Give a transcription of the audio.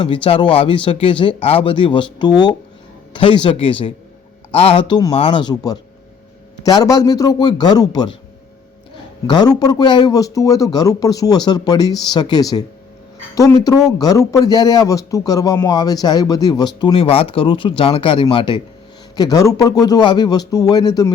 વિચારો આવી શકે છે, આ બધી વસ્તુઓ થઈ શકે છે. આ હતું માણસ ઉપર. ત્યારબાદ મિત્રો, કોઈ ઘર ઉપર કોઈ આવી વસ્તુ હોય તો ઘર ઉપર શું અસર પડી શકે છે? તો મિત્રો, ઘર ઉપર જ્યારે આ વસ્તુ કરવામાં આવે છે, આવી બધી વસ્તુની વાત કરું છું જાણકારી માટે, કે ઘર ઉપર કોઈ જો આવી વસ્તુ હોય ને તો.